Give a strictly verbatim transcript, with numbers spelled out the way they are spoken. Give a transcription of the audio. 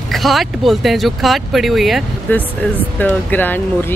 खाट बोलते हैं, जो खाट पड़ी हुई है। This is the grand Murli.